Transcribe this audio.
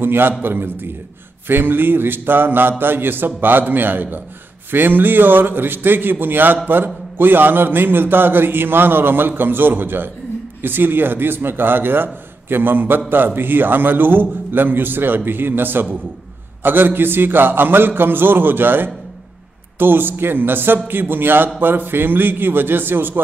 बुनियाद पर मिलती है। फैमिली, रिश्ता, नाता ये सब बाद में आएगा। फैमिली और रिश्ते की बुनियाद पर कोई आनर नहीं मिलता अगर ईमान और अमल कमज़ोर हो जाए। इसीलिए हदीस में कहा गया कि मन बत्ता बिही अमलुहु लम युसरि बिही नसबुहु, अगर किसी का अमल कमज़ोर हो जाए तो उसके नसब की बुनियाद पर, फैमिली की वजह से उसको।